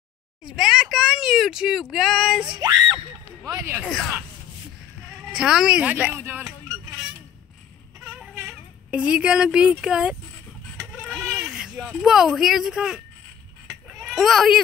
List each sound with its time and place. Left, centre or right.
0.5 s speech: centre
2.4 s speech: right
3.8 s speech: centre
5.3 s speech: centre; by 6.5 s right
8.0 s a sound: centre
8.9 s speech: centre
10.8 s sheep: centre
12.0 s speech: centre